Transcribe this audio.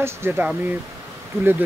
যেটা আমি তুলে ধরি।